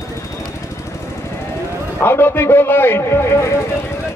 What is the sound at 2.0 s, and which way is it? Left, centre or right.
A man's voice, left.